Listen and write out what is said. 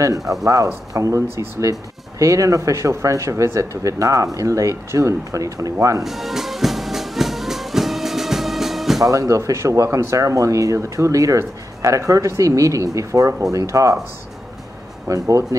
Of Laos, Thongloun Sisoulith, paid an official friendship visit to Vietnam in late June 2021. Following the official welcome ceremony, the two leaders had a courtesy meeting before holding talks. When both